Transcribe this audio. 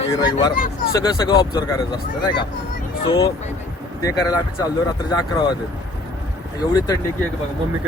रविवार सगळं सगळं ऑब्झर्व करायचं असतं, नाही का? सो ते करायला आम्ही चाललो रात्रीच्या 11 वाजले. एवढी थंडी की एक बघा मम्मी.